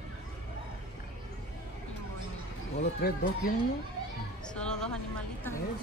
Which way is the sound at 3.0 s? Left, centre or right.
Left.